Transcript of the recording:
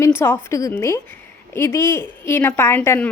Mean సాఫ్ట్గా ఉంది. ఇది ఈయన ప్యాంట్ అనమాట.